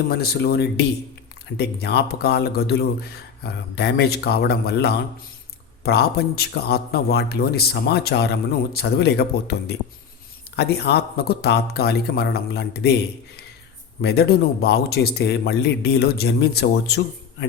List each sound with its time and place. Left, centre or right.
0.1 s a man's voice: left
14.0 s speech: left